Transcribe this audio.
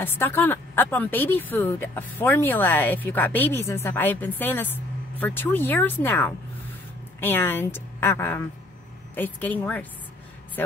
Stock up on baby food, a formula, if you've got babies and stuff. I have been saying this for 2 years now, and it's getting worse. So